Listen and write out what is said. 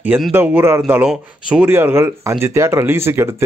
எந்த ஊராக இருந்தாலும் சூர்யா அவர்கள் 5 தியேட்டரை லீஸுக்கு எடுத்து.